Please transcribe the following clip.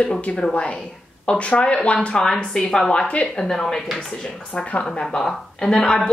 Or give it away. I'll try it one time, see if I like it, and then I'll make a decision because I can't remember. And then I